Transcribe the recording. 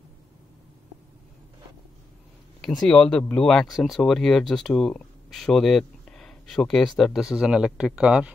You can see all the blue accents over here just to showcase that this is an electric car.